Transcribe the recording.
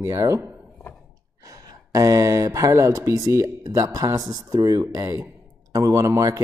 The arrow. Parallel to BC that passes through A. And we want to mark